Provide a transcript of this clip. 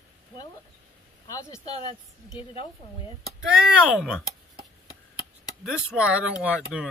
Well, I just thought I'd get it over with. Damn! This is why I don't like doing